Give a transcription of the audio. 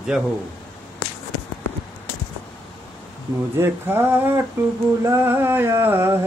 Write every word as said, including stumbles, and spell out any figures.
जय हो। मुझे खाटू बुलाया।